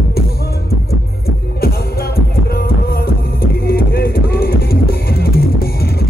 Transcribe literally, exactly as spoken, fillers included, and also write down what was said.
ตามลำรองที่เคย